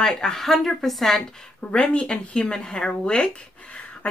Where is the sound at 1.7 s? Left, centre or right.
Left.